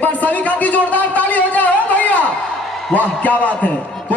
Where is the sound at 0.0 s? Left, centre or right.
Left.